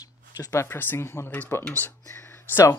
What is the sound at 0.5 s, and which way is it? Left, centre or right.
Speech, left.